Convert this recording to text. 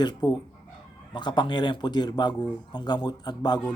Po, makapangyarihan poder bago manggamot at bago.